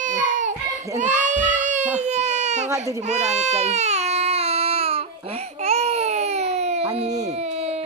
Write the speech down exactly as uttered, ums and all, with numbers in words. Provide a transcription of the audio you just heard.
얘는 형, 형아들이 뭐라 하니까 이- 어? 아니.